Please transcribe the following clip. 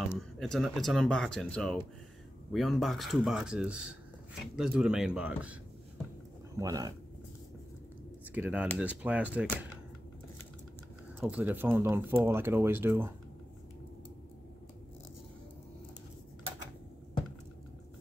It's an unboxing, so we unbox two boxes. Let's do the main box. Why not? Let's get it out of this plastic. Hopefully the phone don't fall like it always do.